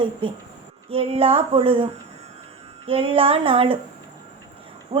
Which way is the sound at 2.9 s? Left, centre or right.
Right.